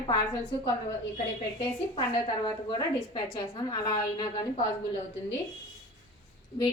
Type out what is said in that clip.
Parcels కొంత ఇక్కడే పెట్టేసి పండుగ తర్వాత కూడా డిస్పాచ్ చేస్తాం. అలా అయినా కానీ పాసిబుల్ అవుతుంది.